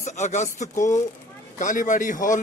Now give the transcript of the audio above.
अगस्त को कालीबाड़ी हॉल।